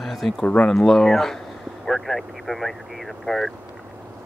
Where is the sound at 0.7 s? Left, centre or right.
Centre.